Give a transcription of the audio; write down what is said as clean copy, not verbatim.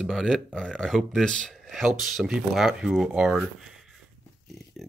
About it. I hope this helps some people out who are